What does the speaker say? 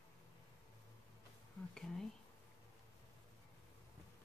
Ok.